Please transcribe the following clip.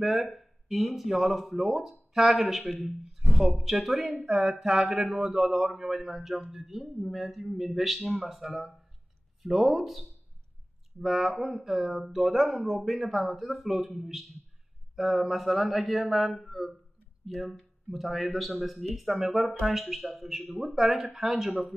به int یا حالا float تغییرش بدیم. خب، چطور این تغییر نوع داده ها رو میومدیم انجام می‌دادیم؟ میومدیم می‌نوشتیم مثلا float و اون دادمون رو بین پرانتز float می‌نوشتیم. مثلا اگه من یه متغیر داشتم به اسم x و مقدار 5 توش ذخیره شده بود، برای اینکه 5 رو به.